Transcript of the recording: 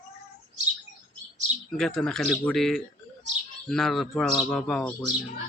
घेताना खाली गुढी नारळ फोडावा भावा बहिणीला.